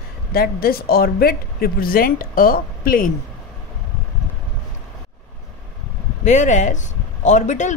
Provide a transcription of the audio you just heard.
that this orbit represent a plane. Whereas orbital